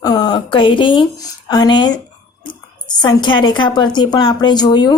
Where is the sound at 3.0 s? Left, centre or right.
Centre.